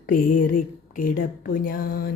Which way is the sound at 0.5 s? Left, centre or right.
Left.